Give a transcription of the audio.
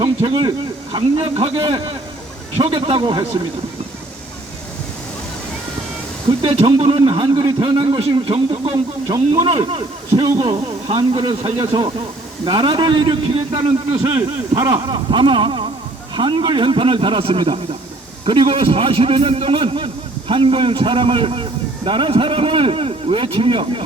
정책을 강력하게 펴겠다고 했습니다. 그때 정부는 한글이 태어난 곳인 경복궁 정문을 세우고 한글을 살려서 나라를 일으키겠다는 뜻을 담아 한글 현판을 달았습니다. 그리고 40여 년 동안 한글 사랑을, 나라 사랑을 외치며.